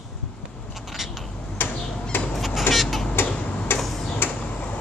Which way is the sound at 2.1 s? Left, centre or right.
Left.